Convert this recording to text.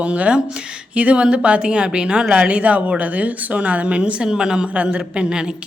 இது வந்து பார்த்திங்க அப்படின்னா லலிதாவோடது. ஸோ நான் அதை மென்ஷன் பண்ண மறந்துருப்பேன்னு நினைக்கிறேன்.